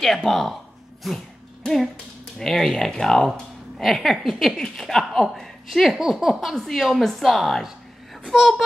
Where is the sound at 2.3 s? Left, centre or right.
Centre.